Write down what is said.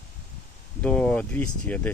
До 200 десь.